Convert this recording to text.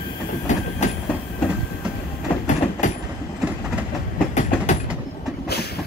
(no speech)